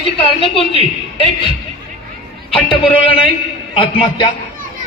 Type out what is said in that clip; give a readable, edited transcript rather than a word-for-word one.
कारण कोणती? एक, हट्ट पुरवला नाही, आत्महत्या.